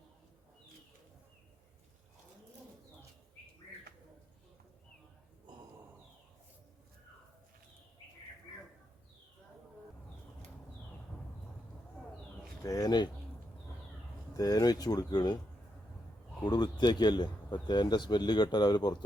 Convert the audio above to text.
തേൻ വെച്ച് കൊടുക്കുകയാണ്. കൂട് വൃത്തിയാക്കിയല്ലേ, അപ്പം തേന്റെ സ്മെല്ല് കേട്ടാൽ അവർ പുറത്ത്.